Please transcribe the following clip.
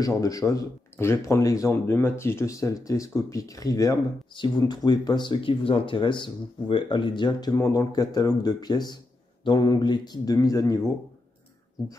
Genre de choses. Je vais prendre l'exemple de ma tige de selle télescopique Reverb. Si vous ne trouvez pas ce qui vous intéresse, vous pouvez aller directement dans le catalogue de pièces, dans l'onglet kit de mise à niveau. Vous